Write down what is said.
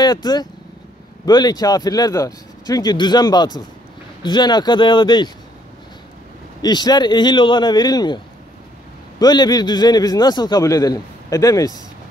Hayatta böyle kafirler de var. Çünkü düzen batıl. Düzen hakka dayalı değil. İşler ehil olana verilmiyor. Böyle bir düzeni biz nasıl kabul edelim? Edemeyiz.